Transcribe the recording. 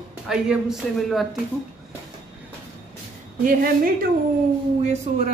आइए अब उससे मिलवाती हूँ। ये है मीटू, ये सो रहा।